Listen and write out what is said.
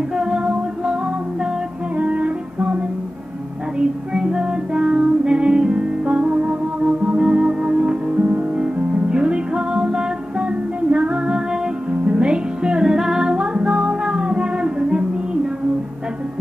Girl with long dark hair, and he promised that he'd bring her down next fall. And Julie called last Sunday night to make sure that I was all right and to let me know that the